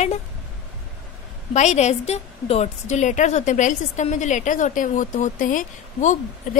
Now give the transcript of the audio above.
By raised dots. जो letters होते हैं ब्रेल सिस्टम में, जो लेटर्स होते हैं वो।